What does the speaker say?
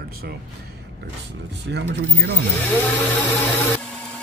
So let's see how much we can get on there.